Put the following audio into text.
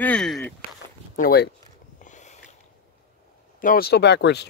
No, wait. No, it's still backwards.